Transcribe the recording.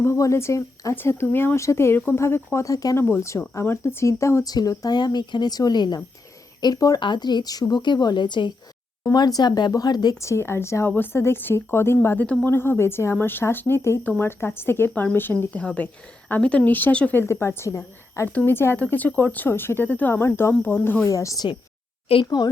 শুভ বলে যে আচ্ছা তুমি আমার সাথে এরকমভাবে কথা কেন বলছো, আমার তো চিন্তা হচ্ছিল তাই আমি এখানে চলে এলাম। এরপর আদ্রিত শুভকে বলে যে তোমার যা ব্যবহার দেখছি আর যা অবস্থা দেখছি, কদিন বাদে তো মনে হবে যে আমার শ্বাস নিতেই তোমার কাছ থেকে পারমিশন নিতে হবে। আমি তো নিঃশ্বাসও ফেলতে পারছি না, আর তুমি যে এত কিছু করছো সেটাতে তো আমার দম বন্ধ হয়ে আসছে। এরপর।